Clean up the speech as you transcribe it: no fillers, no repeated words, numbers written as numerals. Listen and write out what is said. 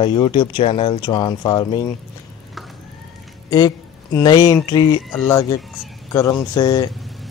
YouTube channel Chauhan farming. एक नई entry अल्लाह के करम से।